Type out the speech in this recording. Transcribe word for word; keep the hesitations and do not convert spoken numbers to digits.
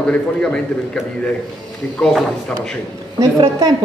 Telefonicamente per capire che cosa si sta facendo. Nel frattempo.